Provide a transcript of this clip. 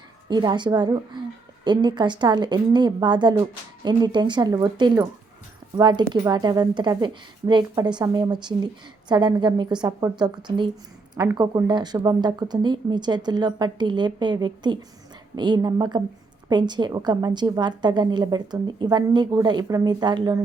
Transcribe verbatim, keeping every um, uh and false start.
ఈ రాశివారు ఎన్ని కష్టాలు, ఎన్ని బాధలు, ఎన్ని టెన్షన్లు, ఒత్తిళ్ళు, వాటికి వాటి అంతటవే బ్రేక్ పడే సమయం వచ్చింది. సడన్గా మీకు సపోర్ట్ దక్కుతుంది. అనుకోకుండా శుభం దక్కుతుంది. మీ చేతుల్లో పట్టి లేపే వ్యక్తి ఈ నమ్మకం పెంచే ఒక మంచి వార్తగా నిలబెడుతుంది. ఇవన్నీ కూడా ఇప్పుడు మీ దారిలో.